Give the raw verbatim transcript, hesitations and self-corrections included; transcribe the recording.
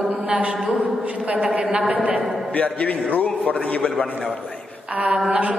Náš duch, všetko je také napäté. We are giving room for the evil one in our life. A v našom